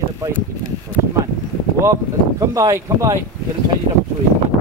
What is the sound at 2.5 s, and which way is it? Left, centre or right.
Speech, right.